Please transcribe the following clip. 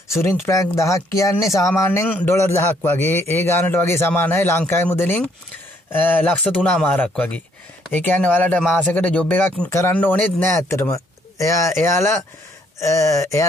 සුරිච් Frank 1000ක් කියන්නේ සාමාන්‍යයෙන් ඩොලර් 1000ක් වගේ. ඒ ගානට වගේ සමානයි ලංකාවේ මුදලින් ලක්ෂ 3.5ක් වගේ. ඒ කියන්නේ ඔයාලට මාසෙකට ජොබ් එකක් කරන්න ඕනෙත් නෑ ඇත්තටම. එයාලා.